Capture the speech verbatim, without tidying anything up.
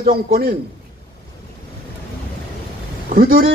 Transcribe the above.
정권인 그들이.